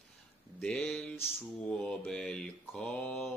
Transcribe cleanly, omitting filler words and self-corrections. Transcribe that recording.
Del suo bel.